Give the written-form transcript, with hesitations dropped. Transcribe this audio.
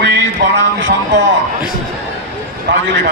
বনাম শঙ্কর। কাজলি।